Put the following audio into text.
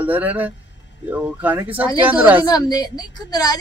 रहना वो खाने के साथ क्या नाराज? हमने नहीं, खुद नाराज।